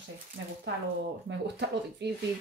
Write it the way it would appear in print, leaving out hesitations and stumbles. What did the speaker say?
Sé, me gusta lo difícil.